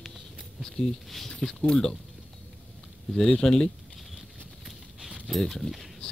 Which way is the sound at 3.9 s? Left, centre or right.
Centre.